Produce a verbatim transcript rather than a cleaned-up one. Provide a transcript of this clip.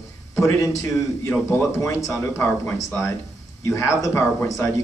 Put it into, you know, bullet points onto a PowerPoint slide. You have the PowerPoint slide. You